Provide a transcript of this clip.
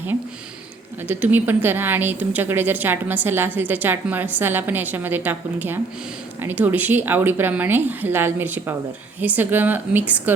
तर तुम्ही पण करा आणि तुमच्याकडे जर चाट मसाला असेल तर चाट मसाला पण याच्यामध्ये टाकून घ्या आणि थोडीशी आवडीप्रमाणे लाल मिरची पावडर, हे सगळं मिक्स करून.